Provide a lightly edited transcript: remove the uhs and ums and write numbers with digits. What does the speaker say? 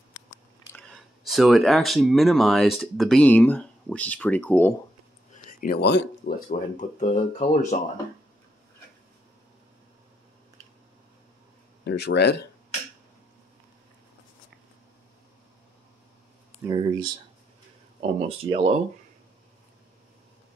So it actually minimized the beam, which is pretty cool. You know what? Let's go ahead and put the colors on. There's red. There's almost yellow.